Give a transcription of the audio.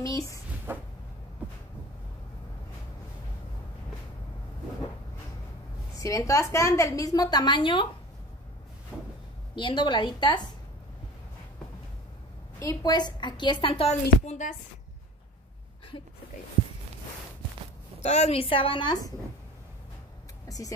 Mis. Si ven, todas quedan del mismo tamaño, bien dobladitas. Y pues aquí están todas mis fundas, todas mis sábanas. Así se